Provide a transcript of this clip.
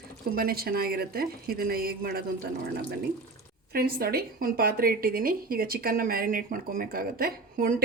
ತುಂಬಾ ಚೆನ್ನಾಗಿರುತ್ತೆ. ಇದನ್ನು ಹೇಗೆ ಮಾಡೋದು ಅಂತ ನೋಡೋಣ ಬನ್ನಿ. ಫ್ರೆಂಡ್ಸ್ ನೋಡಿ, ಒಂದು ಪಾತ್ರೆ ಇಟ್ಟಿದ್ದೀನಿ. ಈಗ ಚಿಕನ್ನ ಮ್ಯಾರಿನೇಟ್ ಮಾಡ್ಕೊಬೇಕಾಗತ್ತೆ. 1.